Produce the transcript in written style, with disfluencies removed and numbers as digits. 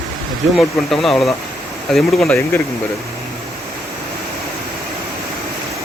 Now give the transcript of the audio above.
Zoom out பண்ணிட்டோம்னா அவ்வளோதான். அது எப்படி கொண்டா எங்கே இருக்குன்னு பாரு.